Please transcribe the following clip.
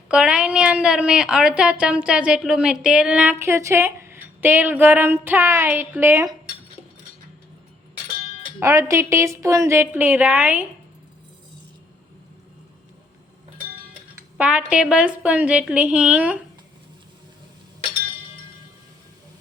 કઢાઈની અંદર મેં અડધા ચમચા જેટલું મેં તેલ નાખ્યું છે. તેલ ગરમ થાય એટલે અડધી ટીસ્પૂન જેટલી રાઈ, 5 ટેબલ સ્પૂન જેટલી હિંગ.